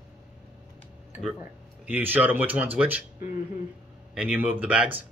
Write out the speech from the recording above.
Go for it. You showed them which one's which? Mm-hmm. And you moved the bags?